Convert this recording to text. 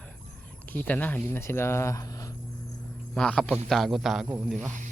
Kita na, hindi na sila makakapagtago-tago, di ba?